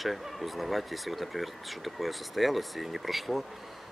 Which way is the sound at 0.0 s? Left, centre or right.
Centre.